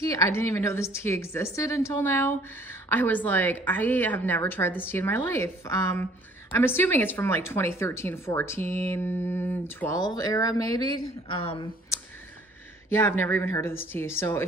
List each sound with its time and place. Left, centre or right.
0.0 s a woman's voice: centre
12.9 s a woman's voice: centre